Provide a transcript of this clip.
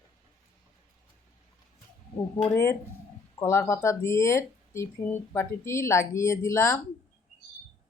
উপরে কলার পাতা দিয়ে টিফিন বাটিটি লাগিয়ে দিলাম।